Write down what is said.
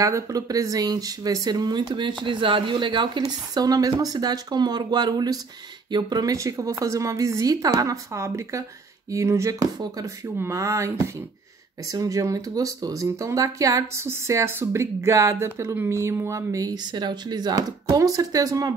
Obrigada pelo presente, vai ser muito bem utilizado. E o legal é que eles são na mesma cidade que eu moro, Guarulhos, e eu prometi que eu vou fazer uma visita lá na fábrica e no dia que eu for eu quero filmar, enfim. Vai ser um dia muito gostoso. Então, DakiArte, sucesso, obrigada pelo mimo, amei, será utilizado com certeza uma